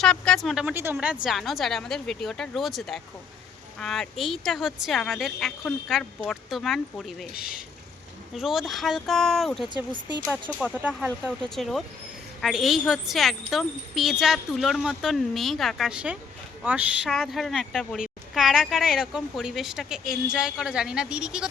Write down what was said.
সব কাজ মোটামুটি তোমরা জানো যারা আমাদের ভিডিওটা রোজ দেখো। আর এইটা হচ্ছে আমাদের এখনকার বর্তমান পরিবেশ। রোদ হালকা উঠেছে, বুঝতেই পারছো কতটা হালকা উঠেছে রোদ। আর এই হচ্ছে একদম পেঁজা তুলোর মতন মেঘ আকাশে, অসাধারণ একটা পরিবেশ। কারা কারা এরকম পরিবেশটাকে এনজয় করো জানি না। দিদি কি?